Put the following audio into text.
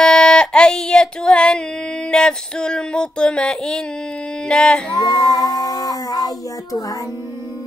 أيتها النفس المطمئنة. يا أيتها.